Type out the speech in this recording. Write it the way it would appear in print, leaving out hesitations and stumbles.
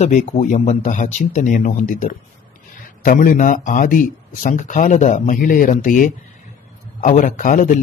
ಬೇಕು ಎಂಬಂತಹ ಚಿಂತನೆಯನ್ನು ಹೊಂದಿದ್ದರು. ತಮಿಳಿನ ಆದಿ ಸಂಘಕಾಲದ ಮಹಿಳೆಯರಂತೆಯೇ ಅವರ ಕಾಲದಲ್ಲಿ.